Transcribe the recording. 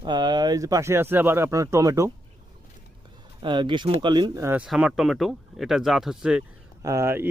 এই যে পাশে আছে আবার আপনার টমেটো, গ্রীষ্মকালীন সামার টমেটো। এটা জাত হচ্ছে।